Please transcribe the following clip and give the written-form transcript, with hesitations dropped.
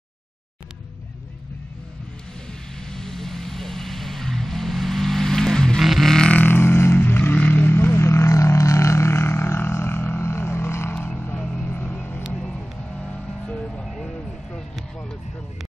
Każdy palec, każdy.